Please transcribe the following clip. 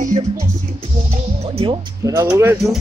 Coño, suena duro eso.